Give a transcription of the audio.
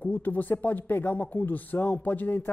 Culto, você pode pegar uma condução, pode entrar.